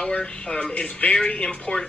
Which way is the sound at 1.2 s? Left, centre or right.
Left.